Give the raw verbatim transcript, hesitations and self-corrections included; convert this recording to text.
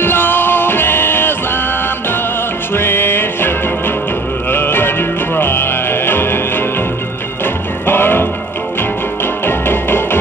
Long as I'm the treasure that you prize.